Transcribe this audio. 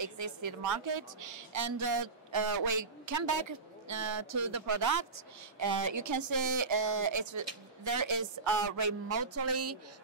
Existed market. And we come back to the product. You can see there is a remotely.